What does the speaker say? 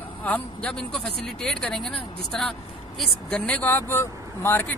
हम जब इनको फैसिलिटेट करेंगे ना, जिस तरह इस गन्ने को आप मार्केट।